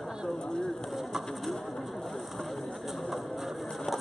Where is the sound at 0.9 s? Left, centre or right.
Centre.